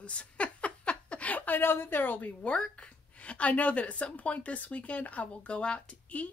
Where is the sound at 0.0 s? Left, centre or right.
Left.